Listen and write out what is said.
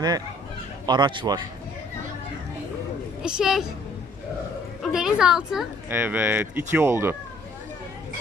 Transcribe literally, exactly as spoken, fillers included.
Araç var. Şey, denizaltı. Evet, iki oldu.